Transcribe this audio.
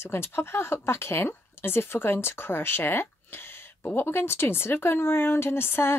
So we're going to pop our hook back in as if we're going to crochet. But what we're going to do, instead of going round in a circle,